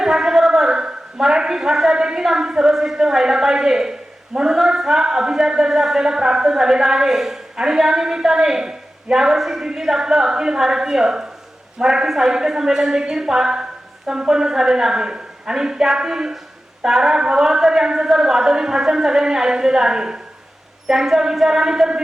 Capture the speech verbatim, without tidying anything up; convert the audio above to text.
भाषेबरोबर मराठी भाषा देखील आमची सर्वश्रेष्ठ व्हायला पाहिजे, म्हणूनच हा अभिजात दर्जा आपल्याला प्राप्त झालेला आहे. आणि या निमित्ताने यावर्षी दिल्लीत आपलं अखिल भारतीय मराठी साहित्य संमेलन देखील पा संपन्न झालेलं आहे. आणि त्यातील तारा भवाळकर यांचं जर वादळी भाषण सगळ्यांनी ऐकलेलं आहे, त्यांच्या विचारांनी तर.